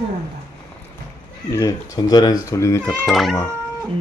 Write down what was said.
이게 전자레인지 돌리니까 더 막.